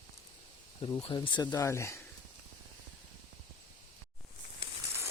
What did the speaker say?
Рухаємося далі.